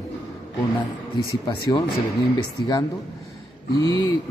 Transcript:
Con anticipación se venía investigando y